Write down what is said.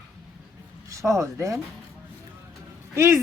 সহজ, দেন। ইজি।